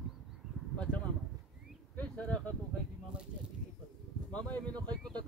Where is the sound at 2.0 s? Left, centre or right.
Centre.